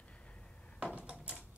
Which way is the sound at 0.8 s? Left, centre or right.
Right.